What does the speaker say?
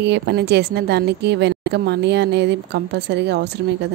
ఏ పని చేసినా దానికి వెనక మనీ అనేది కంపల్సరీగా అవసరమే కదా.